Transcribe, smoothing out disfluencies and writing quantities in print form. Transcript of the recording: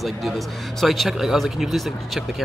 Like do this. So I checked, like I was like, can you please like check the camera?